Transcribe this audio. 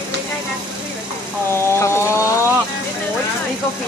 อ๋อโอ้ยนี่ก็ฟิ